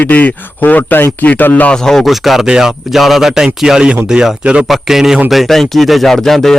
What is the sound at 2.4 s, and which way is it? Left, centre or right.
Speech, centre.